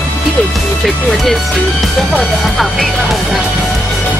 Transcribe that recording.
第五题水晶文件旗，获得好运。